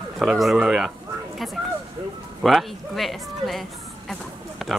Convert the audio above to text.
Tell everybody where we are. Keswick. Where? The greatest place ever. Damn.